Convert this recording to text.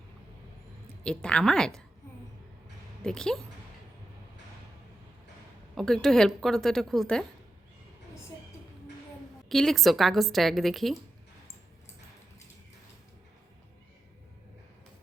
এটা আমার? দেখি, ওকে একটু হেল্প করো তো এটা খুলতে। কি লিখছো কাগজটা আগে দেখি।